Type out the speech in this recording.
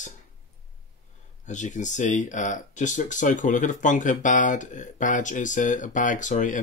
As you can see, just looks so cool. Look at the Funko badge. It's a bag, sorry, and